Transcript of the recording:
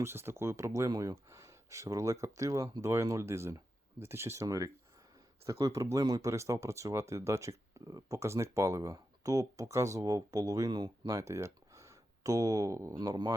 З такою проблемою Chevrolet Captiva 2.0 дизель, 2007 рік. З такою проблемою перестав працювати датчик, показник палива. То показував половину, знаєте як, то нормально.